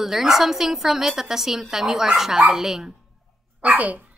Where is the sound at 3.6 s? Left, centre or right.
Right.